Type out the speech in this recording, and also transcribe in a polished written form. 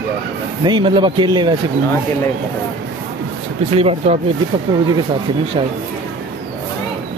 नहीं मतलब अकेले वैसे घूमने? अकेले ही। अच्छा, पिछली बार तो आप दीपक प्रभु जी के साथ थे ना शायद।